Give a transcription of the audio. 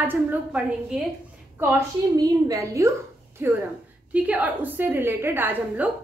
आज हम लोग पढ़ेंगे Cauchy mean value theorem, ठीक है, और उससे रिलेटेड आज हम लोग